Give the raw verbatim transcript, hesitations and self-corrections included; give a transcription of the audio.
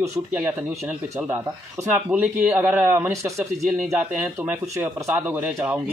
Shoot किया गया था, न्यूज़ चैनल पे चल रहा था, उसमें आप बोले कि अगर मनीष कश्यप से जेल नहीं जाते हैं तो मैं कुछ प्रसाद वगैरह चढ़ाऊंगी।